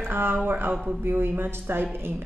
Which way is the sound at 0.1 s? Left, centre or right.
Right.